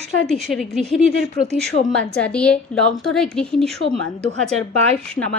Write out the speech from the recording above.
বাংলাদেশের গৃহিণীদের প্রতি সম্মান জানিয়ে লংতরাই গৃহিণী সম্মান 2022 নামা।